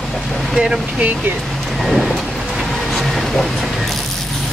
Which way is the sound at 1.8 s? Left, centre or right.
Centre.